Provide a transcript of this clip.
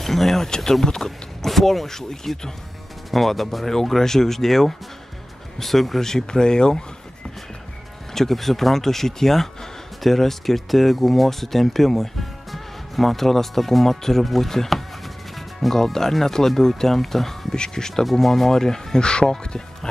Nu jo, čia turbūt, kad formą išlaikytų. Nu va, dabar jau gražiai uždėjau. Visur gražiai praėjau. Čia, kaip suprantu, šitie tai yra skirti gumos sutempimui. Man atrodo, ta guma turi būti gal dar net labiau įtempta. Biškį šita guma nori iššokti.